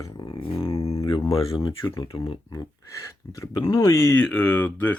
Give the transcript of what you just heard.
Його майже не чутно, тому, ну, не треба. Ну і дехто.